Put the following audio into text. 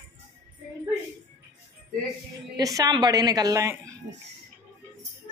ये सांप बड़े निकल रहे हैं।